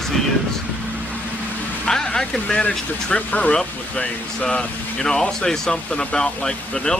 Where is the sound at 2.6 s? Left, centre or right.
Left.